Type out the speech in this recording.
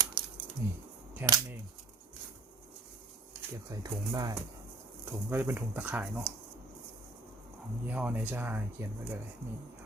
นี่แค่นั้นเอง เก็บใส่ถุงได้ ถุงก็จะเป็นถุงตะข่ายเนาะ ของยี่ห้อเนชั่นเขียนไว้เลยนี่